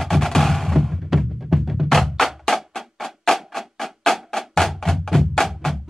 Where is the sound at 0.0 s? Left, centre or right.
Centre.